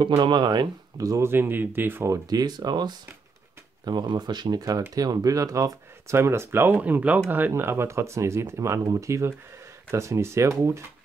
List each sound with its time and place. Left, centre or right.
0.0 s speech: right
0.9 s speech: right
1.2 s speech: right
2.2 s speech: right
6.7 s speech: centre; by 10.5 s right